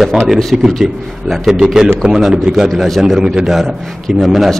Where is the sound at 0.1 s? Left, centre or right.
Centre.